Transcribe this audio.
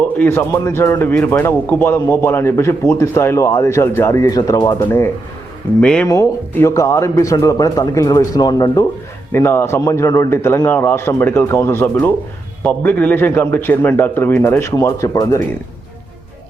ఈ సంబంధించినటువంటి వీరిపైన ఉక్కుపాదం మోపాలని చెప్పేసి పూర్తి స్థాయిలో ఆదేశాలు జారీ చేసిన తర్వాతనే మేము ఈ యొక్క ఆర్ఎంపీ సెంటర్ల పైన తనిఖీలు నిర్వహిస్తున్నాం అన్నట్టు నిన్న సంబంధించినటువంటి తెలంగాణ రాష్ట్ర మెడికల్ కౌన్సిల్ సభ్యులు, public relation committee chairman doctor V Naresh Kumar చెప్పడం జరిగింది.